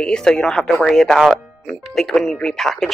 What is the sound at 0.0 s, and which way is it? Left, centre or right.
Speech, centre.